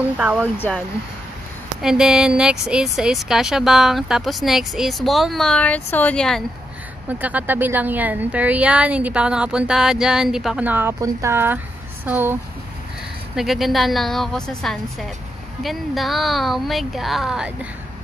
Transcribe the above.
Tawag dyan. And then, next is Scotiabank. Tapos, next is Walmart. So, yan. Magkakatabi lang yan. Pero yan, hindi pa ako nakapunta dyan. Hindi pa ako nakakapunta. So, nagagandaan lang ako sa sunset. Ganda! Oh my God!